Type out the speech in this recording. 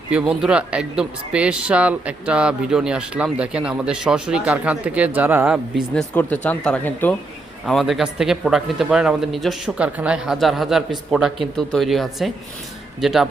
প্রিয় বন্ধুরা, একদম স্পেশাল একটা ভিডিও নিয়ে আসলাম। দেখেন, আমাদের সরাসরি কারখানা থেকে যারা বিজনেস করতে চান তারা কিন্তু আমাদের কাছ থেকে প্রোডাক্ট নিতে পারেন। আমাদের নিজস্ব কারখানায় হাজার হাজার পিস প্রোডাক্ট কিন্তু তৈরি আছে, যেটা।